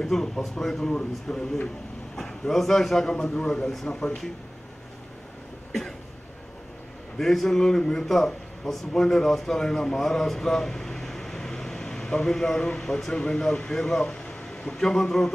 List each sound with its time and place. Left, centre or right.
0.0 s speech: centre
5.7 s cough: centre
7.2 s a man's voice: centre